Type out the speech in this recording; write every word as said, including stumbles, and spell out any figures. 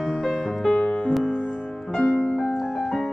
(no speech)